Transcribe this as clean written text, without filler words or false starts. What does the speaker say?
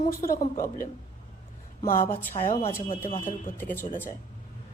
সমস্ত রকম প্রবলেম। মা বাবার ছায়াও মাঝে মধ্যে মাথার উপর থেকে চলে যায়।